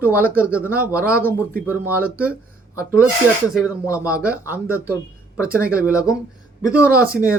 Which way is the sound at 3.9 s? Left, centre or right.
Centre.